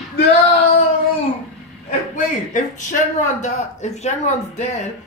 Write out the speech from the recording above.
No! Wait, if Shenron's dead,